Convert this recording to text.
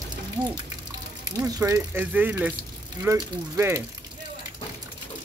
Vous soyez éveillés, l'œil ouvert.